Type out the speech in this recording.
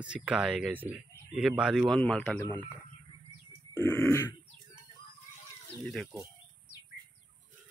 सिक्का आएगा इसमें। ये बारी 1 माल्टा लेमन का। ये देखो।